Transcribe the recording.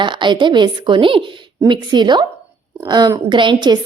అయితే వేసుకొని మిక్సీలో గ్రైండ్.